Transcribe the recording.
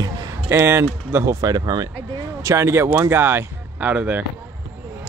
And the whole fire department trying to get one guy out of there.